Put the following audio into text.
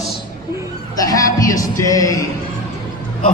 The happiest day.